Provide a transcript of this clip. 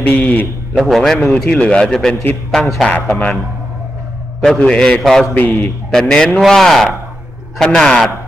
B แล้วหัวแม่มือที่เหลือจะเป็นทิศตั้งฉากกับมัน ก็คือ A cross B แต่เน้นว่า ขนาด